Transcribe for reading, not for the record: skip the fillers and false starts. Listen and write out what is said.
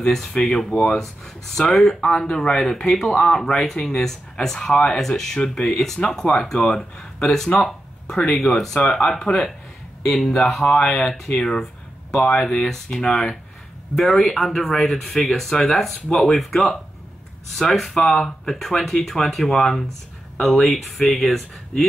This figure was so underrated. People aren't rating this as high as it should be. It's not quite god, but it's not pretty good. So I'd put it in the higher tier of buy this, you know, very underrated figure. So that's what we've got so far for 2021's Elite figures.